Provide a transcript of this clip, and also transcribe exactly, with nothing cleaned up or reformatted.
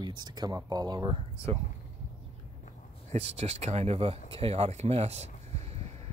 Weeds to come up all over, so it's just kind of a chaotic mess.